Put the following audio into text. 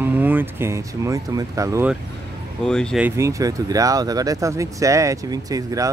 Muito quente, muito, muito calor. Hoje é 28 graus, agora deve estar uns 27, 26 graus.